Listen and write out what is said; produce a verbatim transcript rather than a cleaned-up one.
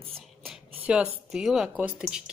Все остыло, косточки.